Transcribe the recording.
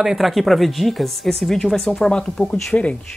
A entrar aqui para ver dicas, esse vídeo vai ser um formato um pouco diferente.